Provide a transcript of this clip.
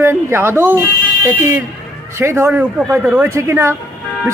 যে আদৌ এটির সেই ধরনের উপকারিতা রয়েছে কি না।